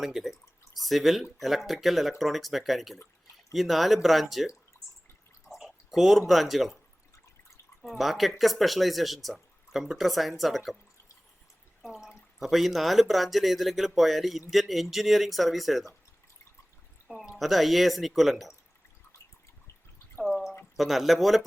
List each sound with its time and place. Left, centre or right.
0.0 s speech: centre
0.4 s drip: left
0.8 s speech: centre
5.5 s speech: centre
7.9 s speech: centre
11.8 s speech: centre
17.3 s speech: centre
20.2 s drip: centre
20.7 s speech: centre